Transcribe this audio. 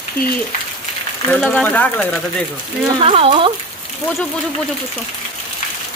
कि वो लगा मजाक लग रहा था देखो। हाँ। पूछो पूछो पूछो पूछो।